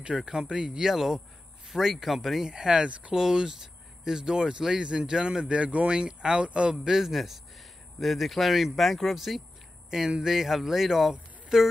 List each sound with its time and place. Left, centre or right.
0.0 s speech: centre
2.4 s speech: centre
9.8 s speech: centre